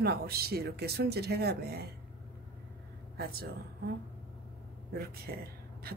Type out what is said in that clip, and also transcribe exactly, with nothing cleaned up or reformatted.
하나 없이 이렇게 손질해가며 아주 어? 이렇게.